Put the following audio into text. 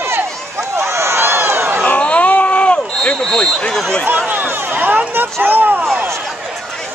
Oh! Incomplete, incomplete. On the ball!